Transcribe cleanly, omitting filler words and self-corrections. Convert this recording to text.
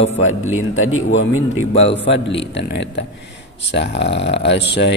Fadlin tadi wa min ribal fadli tan eta saha.